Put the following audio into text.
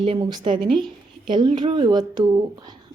ಇಲ್ಲೇ ಮುಗಿಸ್ತಾ ಇದ್ದೀನಿ. ಎಲ್ಲರೂ ಇವತ್ತು.